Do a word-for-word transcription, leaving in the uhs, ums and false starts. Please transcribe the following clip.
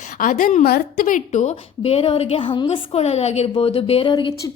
ಅದನ್ನು ಮರ್ತು ಬಿಟ್ಟು ಬೇರೆಯವ್ರಿಗೆ ಹಂಗಿಸ್ಕೊಳ್ಳೋದಾಗಿರ್ಬೋದು, ಬೇರೆಯವ್ರಿಗೆ.